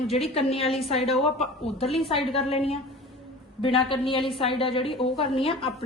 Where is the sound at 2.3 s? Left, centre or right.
Centre.